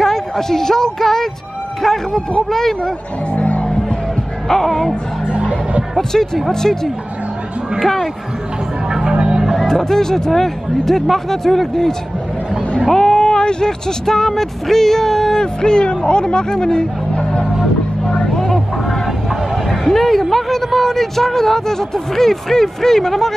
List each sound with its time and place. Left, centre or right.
0.0 s a woman's voice: centre
3.3 s music: left
4.5 s a woman's voice: centre
5.3 s music: right
5.9 s a woman's voice: centre
8.9 s music: right
9.6 s a woman's voice: centre
12.9 s speech: left
17.1 s music: left
19.5 s a woman's voice: centre